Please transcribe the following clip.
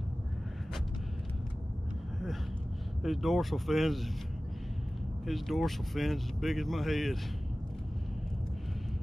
His dorsal fin's as big as my head.